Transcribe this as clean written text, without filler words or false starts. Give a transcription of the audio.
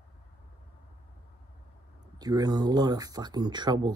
You're in a lot of fucking trouble.